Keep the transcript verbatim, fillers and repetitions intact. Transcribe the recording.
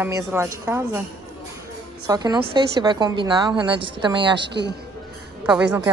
A mesa lá de casa. Só que não sei se vai combinar. O Renan disse que também acha que talvez não tenha.